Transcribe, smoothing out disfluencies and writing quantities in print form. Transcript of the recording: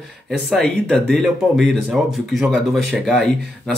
essa ida dele ao Palmeiras. É óbvio que o jogador vai chegar aí na